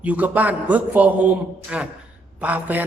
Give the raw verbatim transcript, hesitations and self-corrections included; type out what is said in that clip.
อยู่กับบ้าน work for home อ่ะพาแฟน